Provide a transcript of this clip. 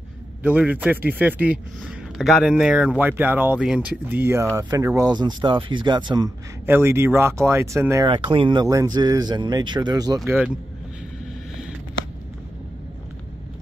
Diluted 50-50. I got in there and wiped out all the fender wells and stuff. He's got some LED rock lights in there. I cleaned the lenses and made sure those look good.